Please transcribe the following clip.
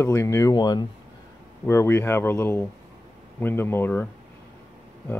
Relatively new one where we have our little window motor.